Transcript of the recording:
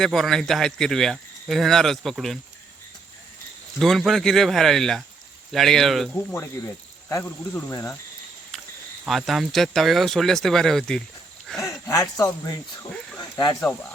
ते पोरांना इथं आहेत किरव्या, नेणारच पकडून. दोन पण किरव्या बाहेर आलेला लाडग्याला. खूप मोठे किरवे आहेत. काय करू, कुठे सोडू मी ना? आता आमच्या तव्यावर सोडल्यास ते बरे होतील. Hats off भेंचो, hats off.